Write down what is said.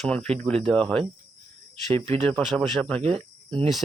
সমান ফিডগুলি দেওয়া হয়, সেই ফিডের পাশাপাশি আপনাকে নিচে।